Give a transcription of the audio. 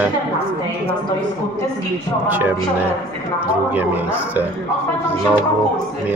Ciemny, drugie miejsce znowu.